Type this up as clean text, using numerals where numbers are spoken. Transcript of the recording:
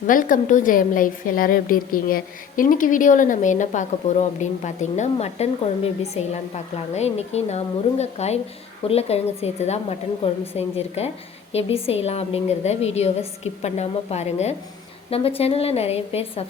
Welcome to Jayam life. எல்லோரும் எப்படி இருக்கீங்க? இன்றைக்கி வீடியோவில் நம்ம என்ன பார்க்க போகிறோம் அப்படின்னு பார்த்தீங்கன்னா, மட்டன் குழம்பு எப்படி செய்யலான்னு பார்க்கலாங்க. இன்றைக்கி நான் முருங்கைக்காய் உருளைக்கிழங்கு சேர்த்து தான் மட்டன் குழம்பு செஞ்சுருக்கேன். எப்படி செய்யலாம் அப்படிங்கிறத வீடியோவை ஸ்கிப் பண்ணாமல் பாருங்கள். நம்ம சேனலில் நிறைய பேர்